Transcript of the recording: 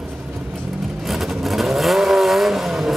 (no speech)